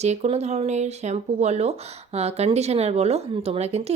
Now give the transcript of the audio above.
যে কোনো ধরনের শ্যাম্পু বলো, কন্ডিশনার বলো, তোমরা কিন্তু।